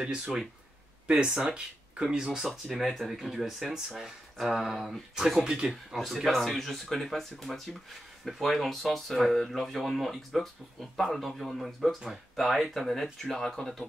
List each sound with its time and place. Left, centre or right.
0.0 s speech: centre
2.0 s speech: centre
5.7 s speech: centre